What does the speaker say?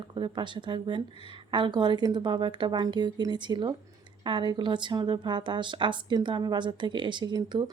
করে পাশে থাকবেন। আর ঘরে কিন্তু বাবা একটা বাঙ্গিও কিনেছিল। আর এগুলো হচ্ছে আমাদের ভাত। আজ কিন্তু আমি বাজার থেকে এসে কিন্তু।